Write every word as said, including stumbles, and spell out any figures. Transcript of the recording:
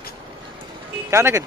कहाँ ना।